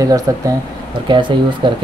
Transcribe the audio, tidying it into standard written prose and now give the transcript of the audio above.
कर सकते हैं और कैसे यूज़ करके।